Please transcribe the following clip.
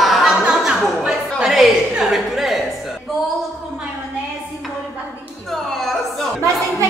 Não, não, não. Boa. Pera aí, que cobertura é essa? Bolo com maionese e molho barbecue. Nossa! Mas tem que